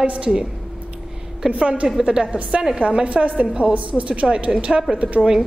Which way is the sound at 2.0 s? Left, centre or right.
Right.